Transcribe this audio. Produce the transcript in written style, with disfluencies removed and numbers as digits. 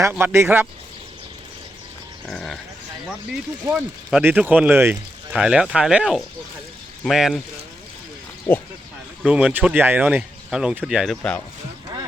ครับสวัสดีครับ สวัสดีทุกคน สวัสดีทุกคนเลย ถ่ายแล้วถ่ายแล้ว แมน โอ้ ดูเหมือนชุดใหญ่เนาะนี่เขาลงชุดใหญ่หรือเปล่า